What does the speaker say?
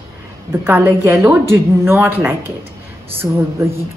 The color yellow did not like it. So the